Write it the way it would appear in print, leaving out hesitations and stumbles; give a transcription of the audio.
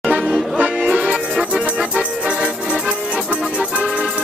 (no speech)